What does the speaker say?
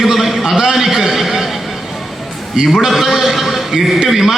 അദാനിക്ക് ഇവിടുത്തെ 8 വിമാന.